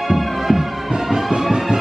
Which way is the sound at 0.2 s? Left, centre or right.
Centre.